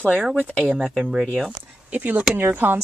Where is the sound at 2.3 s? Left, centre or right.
Right.